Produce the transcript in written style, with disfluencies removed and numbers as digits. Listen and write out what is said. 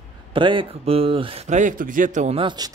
Проекту где-то у нас